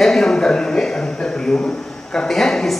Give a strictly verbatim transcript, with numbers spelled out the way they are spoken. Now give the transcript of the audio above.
भी हम गर्मियों में अधिकतर प्रयोग करते हैं। ये।